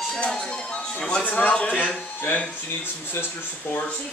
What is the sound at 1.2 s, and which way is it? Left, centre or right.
Speech, left.